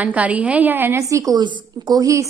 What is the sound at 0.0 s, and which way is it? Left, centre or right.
Speech, right.